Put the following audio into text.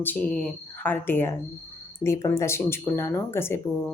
మంచి హారతి దీపం దర్శించుకున్నాను. కాసేపు.